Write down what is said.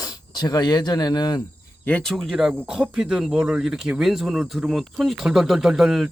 제가 예전에는 예초기라고 커피든 뭐를 이렇게 왼손으로 들으면 손이 덜덜덜덜덜.